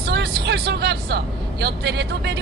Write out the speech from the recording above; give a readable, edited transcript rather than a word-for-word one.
솔 솔솔 갑서. 옆대리에도 베리.